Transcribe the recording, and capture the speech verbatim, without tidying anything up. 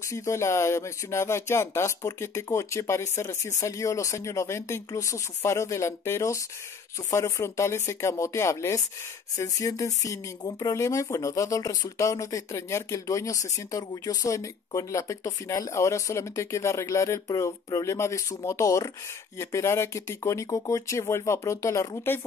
De las mencionadas llantas, porque este coche parece recién salido de los años noventa, incluso sus faros delanteros, sus faros frontales escamoteables, se encienden sin ningún problema. Y bueno, dado el resultado, no es de extrañar que el dueño se sienta orgulloso en, con el aspecto final. Ahora solamente queda arreglar el pro- problema de su motor y esperar a que este icónico coche vuelva pronto a la ruta. Y